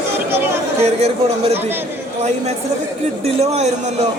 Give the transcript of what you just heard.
കയറി കയറി പടം വരുത്തി. ക്ലൈമാക്സിലൊക്കെ കിടിലമായിരുന്നല്ലോ.